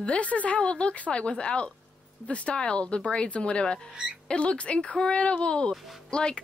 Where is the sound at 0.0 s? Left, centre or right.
Left.